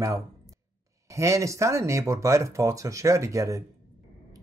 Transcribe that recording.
Out. And it's not enabled by default, so I'll show you how to get it.